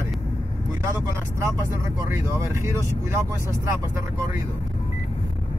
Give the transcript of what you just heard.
Cuidado con las trampas del recorrido. A ver, giros y cuidado con esas trampas de recorrido.